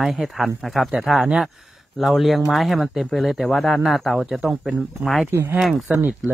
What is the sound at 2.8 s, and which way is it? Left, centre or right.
Speech, centre.